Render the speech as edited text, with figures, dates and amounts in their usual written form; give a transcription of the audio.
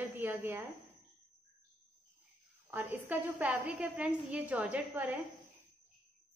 दिया गया है। और इसका जो फैब्रिक है फ्रेंड्स ये जॉर्जेट पर है।